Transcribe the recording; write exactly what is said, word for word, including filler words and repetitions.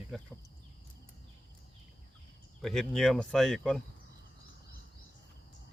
อีกแล้วครับ ไปเฮ็ดเหยื่อมาใส่อีกก่อน